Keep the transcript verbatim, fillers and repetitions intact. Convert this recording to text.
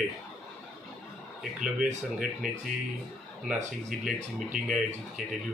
एकलव्य संघटनेची नाशिक जिल्ह्याची मीटिंग आयोजित केलेली.